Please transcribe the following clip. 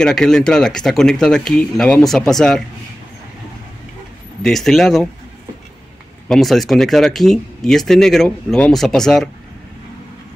Que es la entrada que está conectada aquí, la vamos a pasar de este lado. Vamos a desconectar aquí y este negro lo vamos a pasar.